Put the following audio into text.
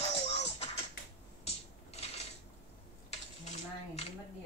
Ngày mai thì mất điện.